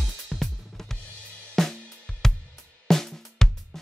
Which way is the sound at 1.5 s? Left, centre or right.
Centre.